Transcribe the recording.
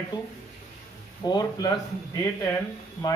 2 4 plus 8n।